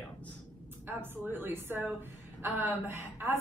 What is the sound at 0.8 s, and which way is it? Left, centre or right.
A woman's voice, right.